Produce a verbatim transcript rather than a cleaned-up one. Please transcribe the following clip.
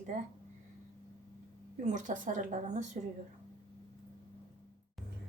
Yumurta sarılarını sürüyorum.